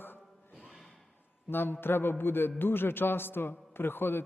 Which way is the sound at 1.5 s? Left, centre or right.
Left.